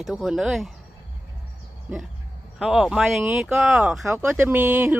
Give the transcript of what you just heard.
ทุกคนเอ้ย เนี่ยเขาออกมาอย่างนี้ก็เขาก็จะมี